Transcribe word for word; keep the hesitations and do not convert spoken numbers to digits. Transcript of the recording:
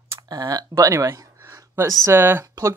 Uh, but anyway, let's uh, plug.